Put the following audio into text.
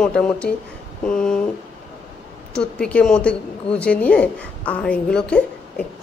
মোটামুটি টুথপিকের মধ্যে গুঁজে নিয়ে আর এগুলোকে একটু।